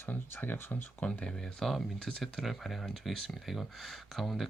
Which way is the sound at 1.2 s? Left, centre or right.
Centre.